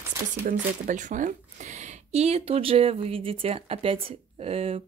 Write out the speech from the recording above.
Спасибо им за это большое. И тут же вы видите опять.